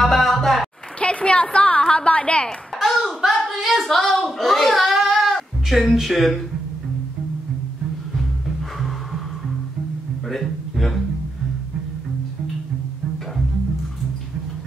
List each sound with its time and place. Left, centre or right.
0.0 s music: centre
0.9 s a sound: left
1.8 s a woman's voice: left
2.8 s clapping: centre
3.3 s speech: centre
10.3 s a sound: centre